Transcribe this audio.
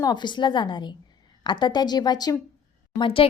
ऑफिसला जाणार आहे. आता त्या जीवाची मज्जा.